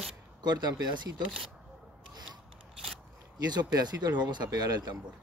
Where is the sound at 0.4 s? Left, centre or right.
Right.